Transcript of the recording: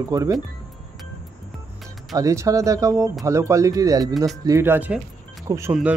করবেন। আর এছাড়া দেখাবো ভালো কোয়ালিটির অ্যালবিনো স্প্লিট আছে, খুব সুন্দর।